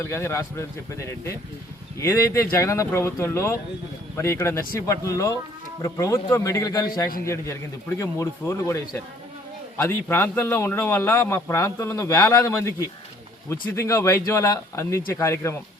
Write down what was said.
కానీ రాష్ట్ర ప్రజలు చెప్పేది ఏంటంటే, ఏదైతే జగనన్న ప్రభుత్వంలో మరి ఇక్కడ నర్సీపట్నంలో మరి ప్రభుత్వ medical college sanction చేయడం జరిగింది. ఇప్పటికే 3 ఫ్లోర్లు కూడా వేశారు. అది ఈ ప్రాంతంలో ఉండడం వల్ల మా ప్రాంతంలో ఉన్న వేలాది మందికి ఉచితంగా వైద్యం అందించే కార్యక్రమం.